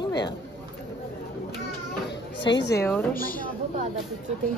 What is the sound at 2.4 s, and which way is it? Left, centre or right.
Speech, left.